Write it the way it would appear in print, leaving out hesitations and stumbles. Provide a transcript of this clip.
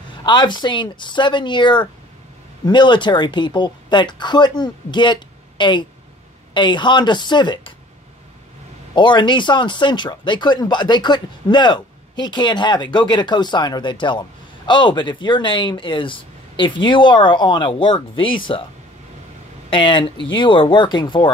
I've seen 7-year military people that couldn't get a Honda Civic or a Nissan Sentra. They couldn't, no, he can't have it. Go get a cosigner, they'd tell him. Oh, but if your name is, if you are on a work visa and you are working for